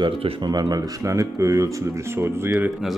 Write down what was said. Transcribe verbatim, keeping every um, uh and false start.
Üzəri tökmə mərmərlə işlənib, böyük ölçülü bir soyuducu yeri nəzərdə.